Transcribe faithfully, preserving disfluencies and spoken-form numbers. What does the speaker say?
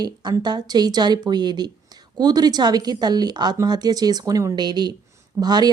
అంతా చేయిజారిపోయేది. కూతురి చావికి తల్లి ఆత్మహత్య చేసుకుని ఉండేది. భార్య.